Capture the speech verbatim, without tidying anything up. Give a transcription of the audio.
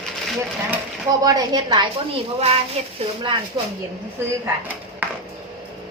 เฮ็ดหยังพอบ่ได้เฮ็ดหลายก็นี่เพราะว่าเฮ็ดเสริมร้านช่วงเย็นซื่อๆค่ะ